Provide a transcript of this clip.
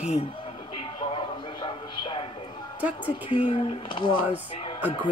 King. Dr. King was a great